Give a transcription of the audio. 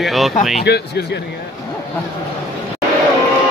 Fuck me. It's good as getting it.